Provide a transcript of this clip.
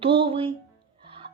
Готовий.